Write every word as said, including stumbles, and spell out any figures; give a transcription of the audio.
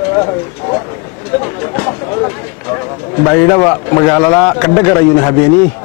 Baydhaba magaalala kadhagarayuni habeeni.